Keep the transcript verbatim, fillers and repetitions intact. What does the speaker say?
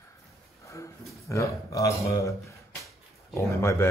Yeah, asthma, only my back.